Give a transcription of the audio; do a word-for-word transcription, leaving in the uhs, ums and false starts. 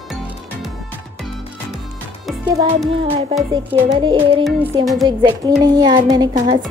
इसके बाद है हमारे पास एक ये वाले इयरिंग्स। ये मुझे एग्जैक्टली नहीं याद मैंने कहाँ से।